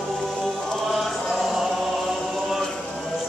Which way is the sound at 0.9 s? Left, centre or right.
Centre.